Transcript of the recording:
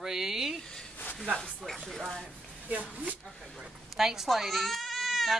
Three. You got the slip sheet, right? Yeah. Okay, great. Thanks, ladies.